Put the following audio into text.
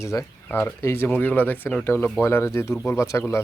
যায়। আর এই যে মুরগিগুলো দেখছেন ওইটা হলো ব্রয়লারের যে দুর্বল বাচ্চাগুলো।